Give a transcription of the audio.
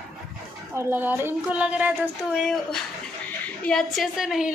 और लगा रहे, इनको लग रहा है दोस्तों ये अच्छे से नहीं।